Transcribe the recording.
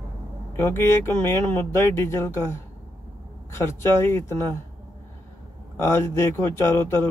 क्योंकि एक मेन मुद्दा ही डीजल का खर्चा ही इतना। आज देखो चारों तरफ।